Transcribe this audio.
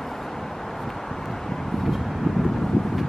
(no speech)